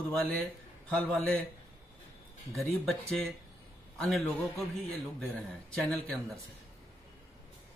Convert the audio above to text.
वाले, फल वाले, गरीब बच्चे, अन्य लोगों को भी ये लोग दे रहे हैं चैनल के अंदर से।